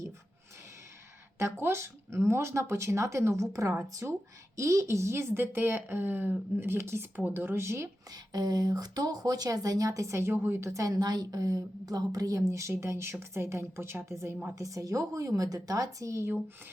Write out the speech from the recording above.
Також можна починати нову працю і їздити в якісь подорожі. Хто хоче зайнятися йогою, то це найблагоприємніший день, щоб в цей день почати займатися йогою, медитацією.